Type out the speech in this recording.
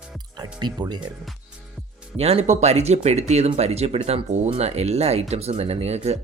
അടിപൊളിയായിരുന്നു. ഞാനിപ്പോൾ പരിചയപ്പെടുത്തിയതും പരിചയപ്പെടുത്താൻ പോകുന്ന എല്ലാ ഐറ്റംസും തന്നെ നിങ്ങൾക്ക്